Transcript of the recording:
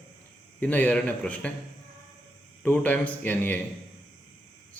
ಇನ್ನು ಎರಡನೇ ಪ್ರಶ್ನೆ, 2 times Na.